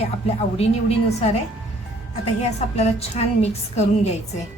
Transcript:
आपल्या आवडीनिवडीनुसार आहे. आता हे असं आपल्याला छान मिक्स करून घ्यायचं आहे.